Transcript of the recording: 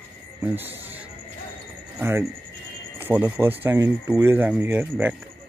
Means for the first time in 2 years I am here back.